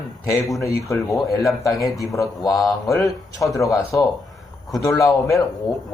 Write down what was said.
대군을 이끌고 엘람 땅에 니므롯 왕을 쳐들어가서 그돌라오멜